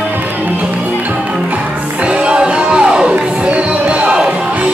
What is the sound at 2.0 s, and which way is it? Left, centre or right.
Music, centre.